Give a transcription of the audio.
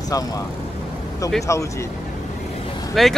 心啊！中秋節。你。